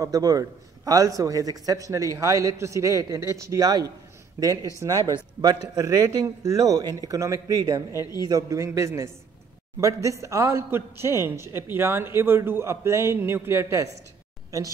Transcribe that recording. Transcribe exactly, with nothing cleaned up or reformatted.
Of the world. Also has exceptionally high literacy rate and H D I than its neighbors, but rating low in economic freedom and ease of doing business. But this all could change if Iran ever do a plain nuclear test. And